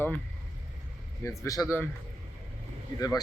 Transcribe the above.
Więc wyszedłem, idę właśnie.